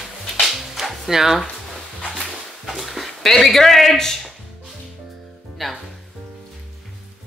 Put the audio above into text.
No. Baby Grinch! No.